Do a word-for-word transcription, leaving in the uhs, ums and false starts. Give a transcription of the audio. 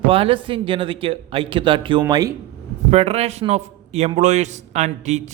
Palestine ജനതയ്ക്ക് ഐക്യദാർഢ്യവുമായി Federation of Employers and Teachers.